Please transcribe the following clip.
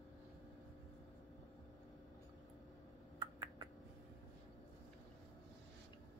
(no speech)